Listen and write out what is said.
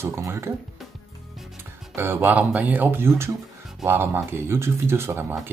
Ook een leuke. Waarom ben je op YouTube? Waarom maak je YouTube-video's? Waarom maak je